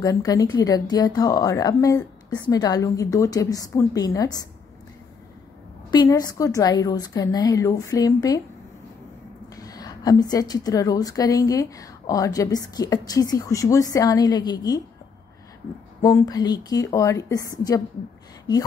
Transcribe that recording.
गर्म करने के लिए रख दिया था और अब मैं इसमें डालूंगी 2 tablespoon peanuts. Peanuts को ड्राई रोस्ट करना है लो फ्लेम पे। हम इसे अच्छी तरह रोस्ट करेंगे और जब इसकी अच्छी सी खुशबू इससे आने लगेगी मूंगफली की, और इस जब ये